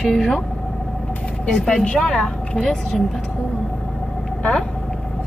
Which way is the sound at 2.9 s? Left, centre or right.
Centre.